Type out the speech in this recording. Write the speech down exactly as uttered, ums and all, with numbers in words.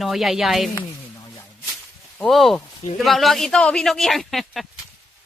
หน่อใหญ่ นี่นี่นี่หน่อใหญ่ ๆ โอ้ระวังระวังอีโต้พี่นกเอียง